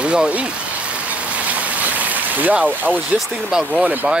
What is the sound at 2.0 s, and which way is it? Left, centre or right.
Rain, right.